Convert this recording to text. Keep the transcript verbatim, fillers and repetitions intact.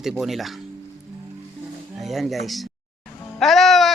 Po nila. Ayan, guys. Hello.